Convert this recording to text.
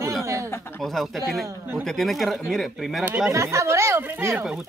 O sea, usted tiene que, mire, primera clase. Mire, saboreo primero. Mire, pues,